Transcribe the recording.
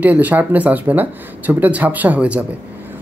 Sharpness আসবে না, ছবিটা ঝাপসা হয়ে যাবে।